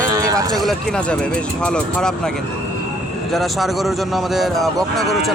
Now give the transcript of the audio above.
এই বাচ্চাগুলো কেনা যাবে, বেশ ভালো, খারাপ না কিন্তু। যারা ষাঁড় গরুর জন্য আমাদের বকনা গরু চান।